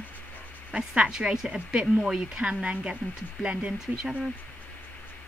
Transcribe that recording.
If I saturate it a bit more, you can then get them to blend into each other.